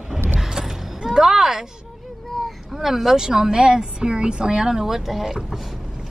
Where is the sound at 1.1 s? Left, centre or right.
Centre.